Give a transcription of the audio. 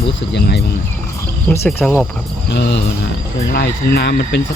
รู้สึกยังไงบ้าง รู้สึกสงบครับ เออนะทุ่งไร่ทุ่งนามันเป็นส